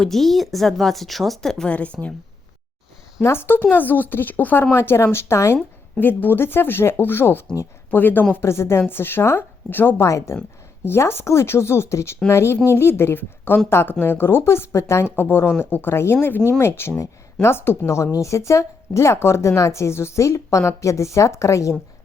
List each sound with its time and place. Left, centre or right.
0.0 s a woman's voice: centre
3.2 s a woman's voice: left
10.1 s a woman's voice: left